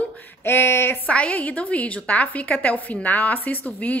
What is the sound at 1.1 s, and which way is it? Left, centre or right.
A woman's voice, left.